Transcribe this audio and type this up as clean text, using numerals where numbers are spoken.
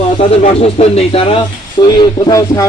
তাদের বাসস্থান নেই, তারা ওই কোথাও।